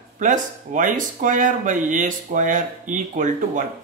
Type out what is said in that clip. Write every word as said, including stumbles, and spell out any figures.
plus y square by a square equal to one.